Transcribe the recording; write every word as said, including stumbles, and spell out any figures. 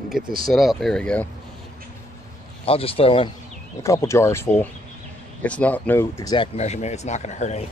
Get this set up. There we go. I'll just throw in a couple jars full. It's not no exact measurement. It's not gonna hurt anything.